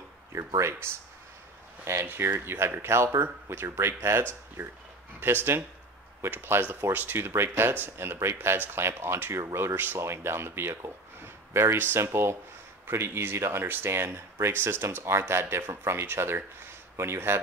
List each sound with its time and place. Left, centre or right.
0.3 s speech: right
1.9 s speech: right
4.6 s speech: right
9.8 s speech: right